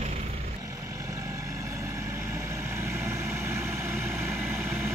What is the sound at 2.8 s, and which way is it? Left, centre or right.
Vehicle, right.